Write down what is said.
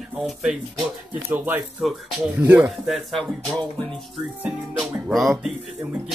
On Facebook, get your life took, homeboy. Yeah. That's how we roll in these streets, and you know we roll deep, and we get.